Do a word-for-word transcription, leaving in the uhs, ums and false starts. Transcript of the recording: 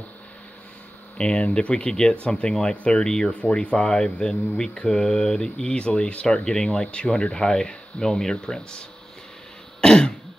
And if we could get something like thirty or forty-five, then we could easily start getting like two hundred high millimeter prints.